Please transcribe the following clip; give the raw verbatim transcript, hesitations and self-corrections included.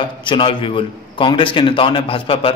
चुनावी बिगुल। कांग्रेस के नेताओं ने भाजपा पर।